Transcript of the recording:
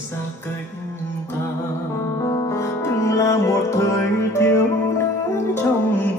Xa cách ta từng là một thời thiếu nữ trong.